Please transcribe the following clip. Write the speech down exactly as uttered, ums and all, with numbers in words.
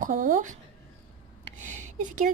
Dos. Y si quieren.